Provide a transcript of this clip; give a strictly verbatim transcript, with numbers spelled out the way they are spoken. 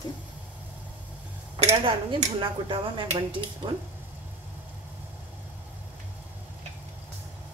जीरा डालूंगी भुना कुटा हुआ मैं वन टीस्पून।